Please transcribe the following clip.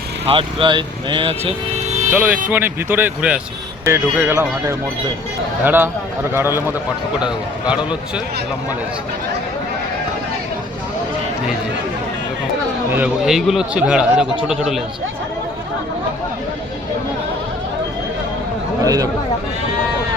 হাট প্রায় ভেঙে যাচ্ছে, চলো একটুখানি ভিতরে ঘুরে আসি। এই ঢুকে গেলাম হাটের মধ্যে। ভেড়া আর গাড়লের মধ্যে পার্থক্যটা দেখো, গাড়ল হচ্ছে লম্বা লেজ, এই যে এরকম। এই দেখো এইগুলো হচ্ছে ভেড়া, এই দেখো ছোটো ছোটো লেজ। আর এই দেখো।